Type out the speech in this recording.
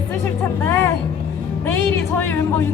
있으실 텐데 내일이 저희 멤버.